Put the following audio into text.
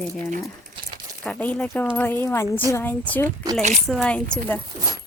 ശരിയാണ്. കടയിലൊക്കെ പോയി മഞ്ച് വാങ്ങിച്ചു, ലൈസ് വാങ്ങിച്ചു. ഇതാ.